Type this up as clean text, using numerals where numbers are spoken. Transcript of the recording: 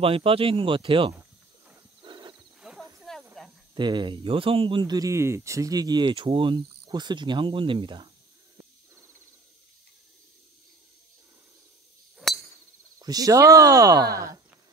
많이 빠져 있는 것 같아요. 여성 친화구장. 네, 여성분들이 즐기기에 좋은 코스 중에 한 군데입니다. Good shot!